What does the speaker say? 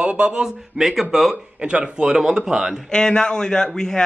Bubbles, make a boat, and try to float them on the pond. And not only that, we have